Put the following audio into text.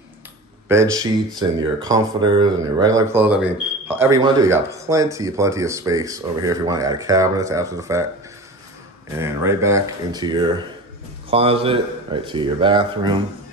Bed sheets and your comforters and your regular clothes. I mean, however you want to do it, you got plenty, plenty of space over here if you want to add cabinets after the fact. And right back into your closet, right to your bathroom.